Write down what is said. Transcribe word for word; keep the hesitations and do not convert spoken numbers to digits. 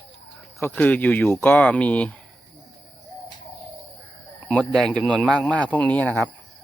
ก็คืออยู่ๆก็มี มดแดงจำนวนมากๆพวกนี้นะครับ